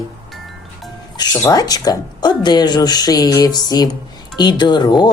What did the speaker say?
Швачка одежу шиє всім і дорогу.